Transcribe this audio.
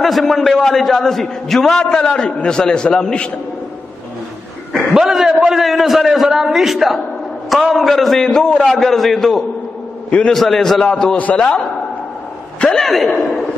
داسې منډې والے چا داسې جومات ته لاړ شي، یونس علیه السلام نشته. بل ځای بل ځای یونس علیه السلام نشته. قوم ګرځېدو را ګرځېدو، یونس علیه السلام تللی دی.